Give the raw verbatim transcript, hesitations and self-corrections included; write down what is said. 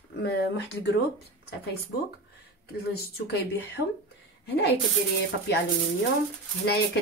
واحد ال groupe تاع فيسبوك شفتو كيبيعهم. هنايا كديري papier aluminium، هنايا.